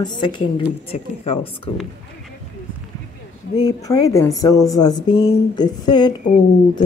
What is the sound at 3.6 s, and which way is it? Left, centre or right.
Speech, centre.